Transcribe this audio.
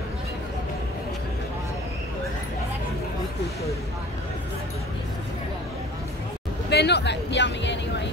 They're not that yummy anyway.